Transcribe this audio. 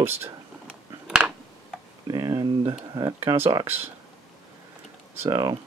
And that kind of sucks. So.